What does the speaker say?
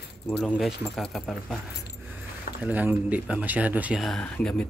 Gulong guys, makakapal pa. Talagang hindi pa masyado siya gamit.